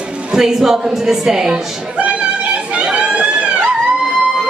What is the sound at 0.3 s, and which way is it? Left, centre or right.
A woman's voice, centre.